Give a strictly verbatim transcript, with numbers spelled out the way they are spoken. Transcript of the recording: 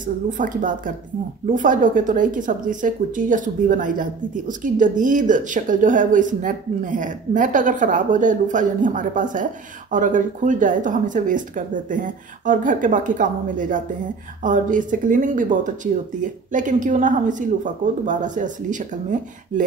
Loofah की बात करती हूँ। लूफ़ा जो कि तुरई की सब्ज़ी से कुची या सुबी बनाई जाती थी, उसकी जदीद शक्ल जो है वो इस नेट में है। नेट अगर ख़राब हो जाए, लूफ़ा यानी हमारे पास है, और अगर खुल जाए तो हम इसे वेस्ट कर देते हैं और घर के बाकी कामों में ले जाते हैं, और इससे क्लीनिंग भी बहुत अच्छी होती है। लेकिन क्यों ना हम इसी लूफ़ा को दोबारा से असली शक्ल में ले।